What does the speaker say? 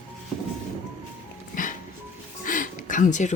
강제로.